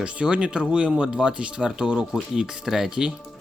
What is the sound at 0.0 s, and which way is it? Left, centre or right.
Speech, right.